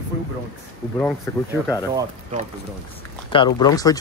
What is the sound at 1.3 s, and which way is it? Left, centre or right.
Speech, centre.